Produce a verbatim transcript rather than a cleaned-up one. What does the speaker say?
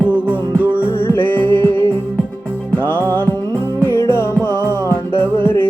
புகுந்துள்ளேன். நான் உம்மிடம் ஆண்டவரே.